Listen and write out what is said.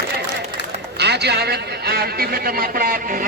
આ જે આવે આ અલ્ટિમેટમ આપણા.